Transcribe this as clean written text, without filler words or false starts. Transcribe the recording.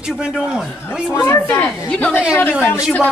What you been doing? What you working? You know, What the hell you in?